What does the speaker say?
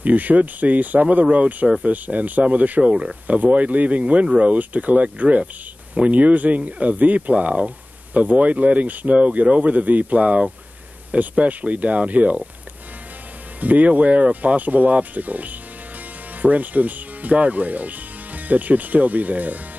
You should see some of the road surface and some of the shoulder. Avoid leaving windrows to collect drifts. When using a V-plow, avoid letting snow get over the V-plow, especially downhill. Be aware of possible obstacles. For instance, guardrails that should still be there.